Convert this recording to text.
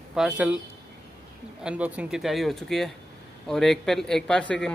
Parcel unboxing की तैयारी हो चुकी है और एक पार्सल के।